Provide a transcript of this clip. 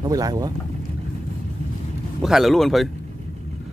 Nó bị lại quá. Mất hai lửa luôn anh Phi.